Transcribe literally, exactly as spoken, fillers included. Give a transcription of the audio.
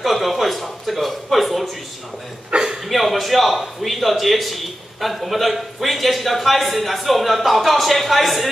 各个会场、这个会所举行。里面我们需要福音的节期，但我们的福音节期的开始，乃是我们的祷告先开始。